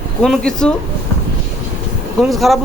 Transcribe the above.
কোনো কিছু খারাপ।